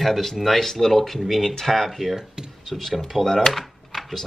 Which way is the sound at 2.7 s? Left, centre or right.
Centre.